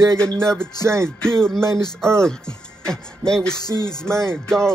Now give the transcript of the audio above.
They can never change. Build, man, this earth. Man, with seeds, man, dog.